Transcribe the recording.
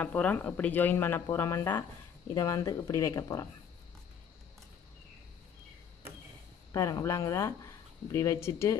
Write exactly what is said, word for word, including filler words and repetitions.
போகிறோம். இப்படி ஜாயின் பண்ண போகிறோம்டா இதை வந்து இப்படி வைக்க போகிறோம். பாருங்க, விளாங்குதா? இப்படி வச்சுட்டு.